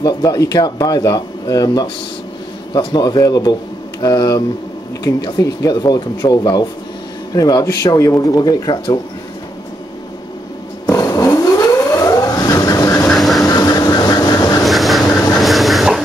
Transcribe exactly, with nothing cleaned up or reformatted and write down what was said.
That, that you can't buy that. Um, that's that's not available. Um, you can, I think you can get the volume control valve. Anyway, I'll just show you. We'll get, we'll get it cracked up.